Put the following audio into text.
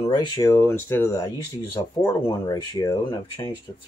Ratio instead of the, I used to use a 4-to-1 ratio, and I've changed to